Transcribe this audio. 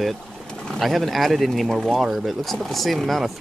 I haven't added any more water, but it looks about the same amount of